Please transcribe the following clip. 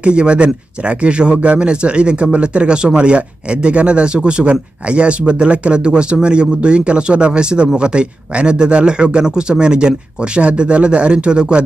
Ka yimaadeen saraakiisha hogaaminaysa ciidanka militariga Soomaaliya ee deegaanadaasi ku sugan ayaa isbedelo kala duwan sameynaya muddooyinka lasoo dhaafay sida muuqatay, waxayna dadaallo xoogan ku sameynayeen qorshaha dadaalada arrintooda ku.